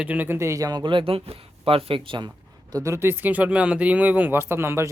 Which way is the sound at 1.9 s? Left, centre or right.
Right.